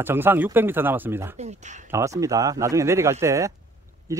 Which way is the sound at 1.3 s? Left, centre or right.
Right.